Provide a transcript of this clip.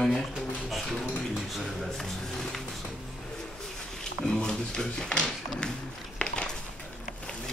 Ні? Автомобільні перевезення. Ну, може, десь пересікалися.